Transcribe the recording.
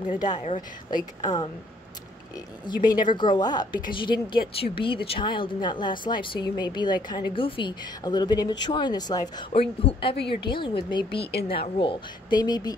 Going to die, or like, you may never grow up because you didn't get to be the child in that last life. So you may be like kind of goofy, a little bit immature in this life, or whoever you're dealing with may be in that role. They may be